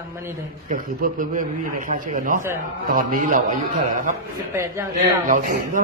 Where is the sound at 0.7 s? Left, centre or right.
Right.